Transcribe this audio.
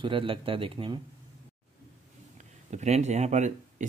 खूबसूरत लगता है देखने में। तो फ्रेंड्स यहाँ पर।